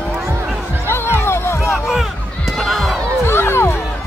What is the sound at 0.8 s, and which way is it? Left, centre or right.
Music, left.